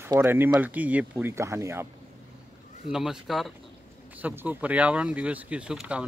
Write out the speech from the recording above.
For animal की ये पूरी कहानी आप। नमस्कार, सबको पर्यावरण दिवस की शुभकामनाएं।